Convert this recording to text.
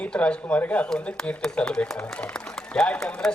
ರಾಜ್ಕುಮಾರ್ಗೆ ಅದೊಂದು ಕೀರ್ತಿ ಸಲ್ಲಬೇಕಾದಂತ. ಯಾಕಂದ್ರೆ.